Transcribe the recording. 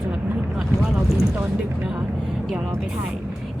จะแบบมืดหน่อยเพราะว่าเราบินตอนดึกนะคะ เดี๋ยวเราไปถ่าย